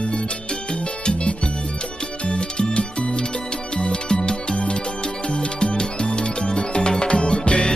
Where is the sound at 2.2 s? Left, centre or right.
Left.